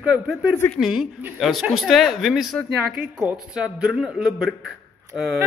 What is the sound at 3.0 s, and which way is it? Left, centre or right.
A man's voice, centre.